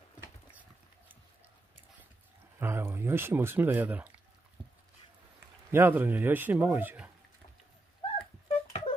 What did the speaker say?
아유, 열심히 먹습니다, 얘들. 야들은 열심히 먹어요, 지금.